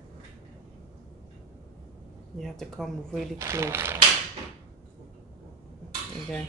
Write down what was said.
You have to come really close. And then.